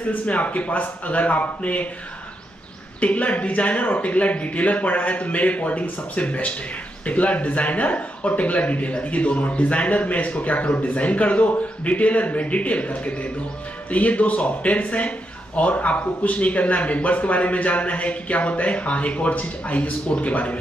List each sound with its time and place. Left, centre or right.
0.1 s speech: left
3.0 s speech: left